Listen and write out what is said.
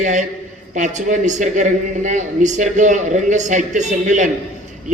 आहेत. पाचवं निसर्ग रंग साहित्य संमेलन.